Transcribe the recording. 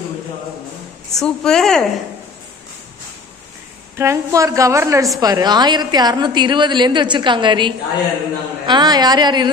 Super. ட்ரங்க்மார் governors பாரு, 1620லேருந்து வச்சிருக்காங்க ஹரி. யார் யார்.